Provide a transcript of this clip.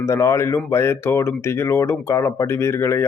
இந்த நாளிலும் பயத்தோடும் திகிலோடும் காணப்படுவீர்களே.